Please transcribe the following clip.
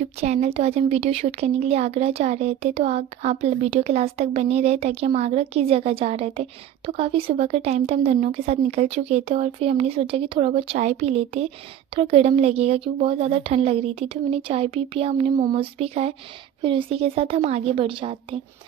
YouTube channel. तो आज हम वीडियो शूट करने के लिए आगरा जा रहे थे, तो आप वीडियो के लास्ट तक बने रहे ताकि हम आगरा किस जगह जा रहे थे। तो काफ़ी सुबह का टाइम था, हम धन्नों के साथ निकल चुके थे और फिर हमने सोचा कि थोड़ा बहुत चाय पी लेते, थोड़ा गर्म लगेगा क्योंकि बहुत ज़्यादा ठंड लग रही थी। तो मैंने चाय भी पिया, हमने मोमोज़ भी खाए, फिर उसी के साथ हम आगे बढ़ जाते।